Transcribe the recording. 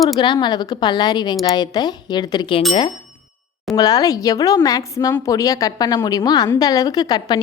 100 gram அளவுக்கு பல்லாரி வெங்காயத்தை எடுத்திருக்கேங்க. உங்களால் எவ்வளோ மேக்ஸிமம் பொடியாக கட் பண்ண முடியுமோ அந்த அளவுக்கு கட் பண்ணி.